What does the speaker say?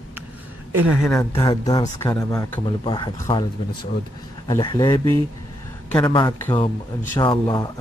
إلى هنا انتهى الدرس. كان معكم الباحث خالد بن سعود الحليبي. كان معكم إن شاء الله.